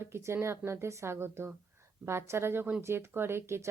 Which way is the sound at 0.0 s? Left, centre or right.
Right.